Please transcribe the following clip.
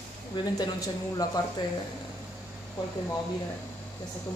Ovviamente non c'è nulla a parte qualche mobile che è stato.